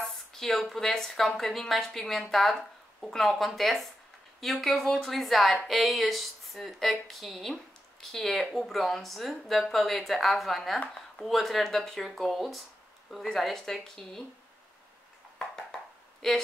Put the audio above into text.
Que ele pudesse ficar um bocadinho mais pigmentado, o que não acontece. E o que eu vou utilizar é este aqui, que é o bronze da paleta Havana. O outro era da Pure Gold. Vou utilizar este aqui. Este.